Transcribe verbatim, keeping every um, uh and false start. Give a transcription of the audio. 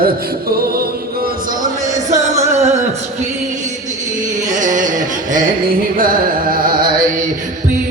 অঙ্গ জলে জ্বালা কি দিয়ে নিভাই।